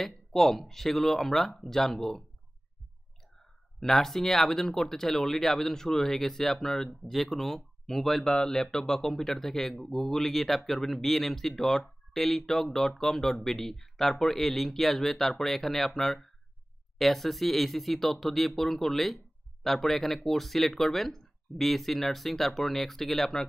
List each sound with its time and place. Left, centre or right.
0.0 s speech: centre
3.8 s speech: centre
8.4 s speech: centre